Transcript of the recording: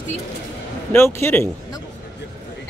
No kidding. Nope.